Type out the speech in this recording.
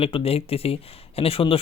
একটু দেখতেছি। এখানে সুন্দর।